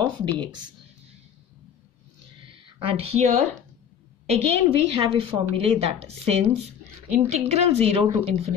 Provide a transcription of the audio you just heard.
Of dx. And here again we have a formula that since integral 0 to infinity.